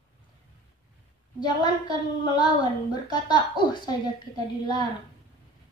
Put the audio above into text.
Jangankan melawan, berkata saja kita dilarang.